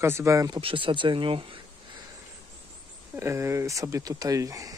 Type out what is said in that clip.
Pokazywałem po przesadzeniu sobie tutaj.